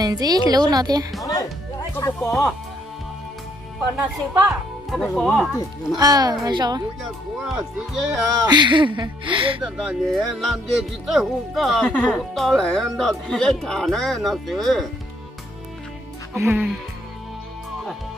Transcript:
Gì lú nó thế? Có bộ bò. Còn là xí ba. Có bộ bò. Rồi. Làm gì thì tôi hú có, to lại nó chỉ thả nó xí.